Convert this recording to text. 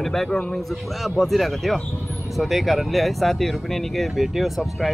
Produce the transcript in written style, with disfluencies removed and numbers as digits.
Background music पुरा बजिरहेको थियो। सो त्यही कारणले है, साथीहरू पनि निकै भेट्यो, सब्सक्राइब।